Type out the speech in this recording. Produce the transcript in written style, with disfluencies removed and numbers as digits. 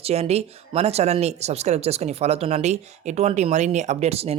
చేయండి. మన ఛానల్ని సబ్స్క్రైబ్ చేసుకుని ఫాలో అవుతుండండి. ఇటువంటి మరిన్ని అప్డేట్స్ నేను.